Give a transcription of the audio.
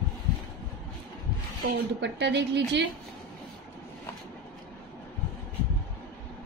और दुपट्टा देख लीजिए।